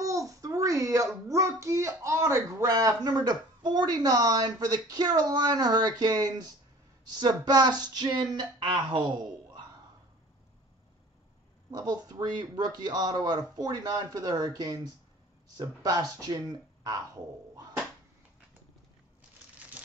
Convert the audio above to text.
Level 3 rookie autograph, number to 49 for the Carolina Hurricanes, Sebastian Aho. Level 3 rookie auto out of 49 for the Hurricanes, Sebastian Aho.